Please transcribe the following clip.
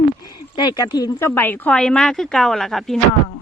ได้กระถินกับใบข่อยมาคือเก่าล่ะค่ะพี่น้อง